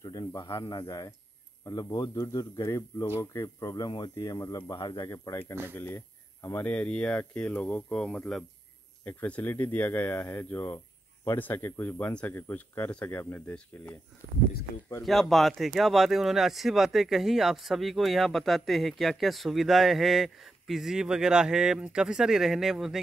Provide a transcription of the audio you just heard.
Student बाहर ना जाए, मतलब बहुत दूर दूर गरीब लोगों के प्रॉब्लम होती है, मतलब बाहर जाके पढ़ाई करने के लिए। हमारे एरिया के लोगों को मतलब एक फैसिलिटी दिया गया है जो पढ़ सके, कुछ बन सके, कुछ कर सके अपने देश के लिए। इसके ऊपर क्या बात है, क्या बात है, उन्होंने अच्छी बातें कही। आप सभी को यहाँ बताते हैं क्या क्या सुविधाएं है, पीजी वगैरह है, काफ़ी सारी रहने वहने।